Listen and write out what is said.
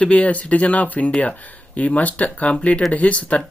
Be a citizen of India. He must completed his